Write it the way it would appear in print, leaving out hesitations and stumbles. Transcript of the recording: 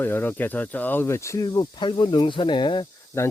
이렇게 저쪽 7부, 8부 능선에.